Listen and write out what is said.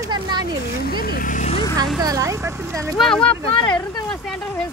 नानीहरू हुन्छ नि, पनि खान्छ होला है कतिजना। उहाँ पर हेर्नु त, उहाँ सेन्टर।